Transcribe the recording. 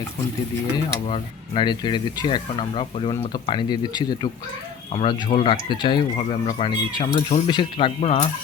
খুন্তি দিয়ে আবার নাড়িয়ে চেড়ে দিচ্ছি। এখন আমরা পরিমাণ মতো পানি দিয়ে দিচ্ছি, যেটুক আমরা ঝোল রাখতে চাই ওভাবে আমরা পানি দিচ্ছি। আমরা ঝোল বেশি একটা রাখবো না।